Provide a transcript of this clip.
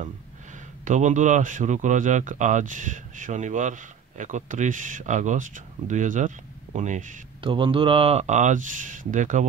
তো বন্ধুরা, শুরু করা যাক। আজ শনিবার 31 আগস্ট 2019। তো বন্ধুরা, আজ দেখাবো।